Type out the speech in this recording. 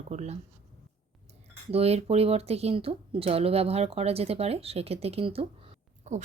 করলাম। দইয়ের পরিবর্তে কিন্তু জলও ব্যবহার করা যেতে পারে, সেক্ষেত্রে কিন্তু খুব।